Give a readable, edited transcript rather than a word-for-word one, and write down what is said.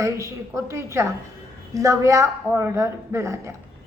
80 कोटीच्या नव्या ऑर्डर मिळाल्या.